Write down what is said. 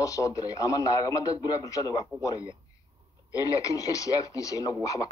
Soo diray ama naag ama dad buraa bulshada wax ku qoraya ee, laakiin Xirsi afkiisa inagu waxba.